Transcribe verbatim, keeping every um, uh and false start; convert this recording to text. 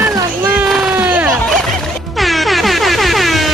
น่ารักมาก